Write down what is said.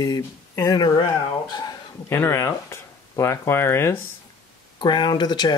In or out. In or out. Black wire is? Ground to the chassis.